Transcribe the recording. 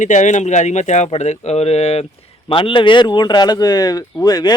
தேவையும் நம்மளுக்கு அதிகமாக தேவைப்படுது. ஒரு மண்ணில் வேர் ஊன்ற அளவுக்கு வேர்.